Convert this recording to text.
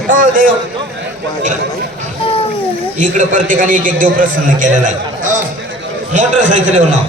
हो देव, इकडं प्रत्येकाने एक एक देव प्रसन्न केलेला आहे. मोटरसायकल येऊ नाव.